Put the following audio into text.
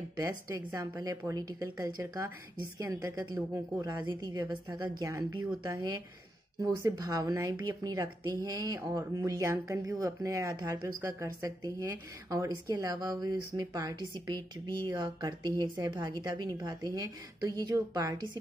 Best example है political culture का, जिसके अंतर्गत लोगों को राजनीतिक व्यवस्था का ज्ञान भी होता है, वो उसे भावनाएं भी अपनी रखते हैं और मूल्यांकन भी वो अपने आधार पर उसका कर सकते हैं और इसके अलावा वे उसमें पार्टिसिपेट भी करते हैं, सहभागिता भी निभाते हैं। तो ये जो पार्टिसिपेट।